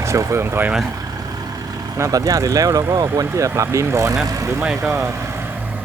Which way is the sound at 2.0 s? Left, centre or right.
Right.